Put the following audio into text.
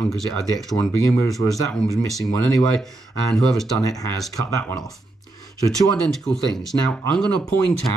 Because it had the extra one to begin with, whereas that one was missing one anyway, and whoever's done it has cut that one off. So two identical things. Now I'm going to point